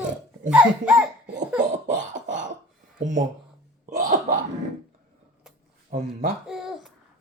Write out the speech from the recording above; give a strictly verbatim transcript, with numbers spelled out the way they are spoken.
엄마. 엄마?